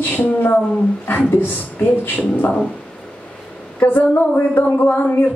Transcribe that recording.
Обеспеченном. Казанова и Дон Гуан мир.